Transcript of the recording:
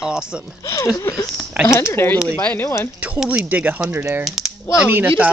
Awesome. 100aire, you could buy a new one. Totally dig 100aire. Whoa, I mean, you just